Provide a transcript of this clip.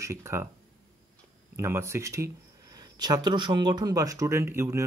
শিক্ষা। নাম্বার 60, ছাত্র সংগঠন বা স্টুডেন্ট ইউনিয়ন।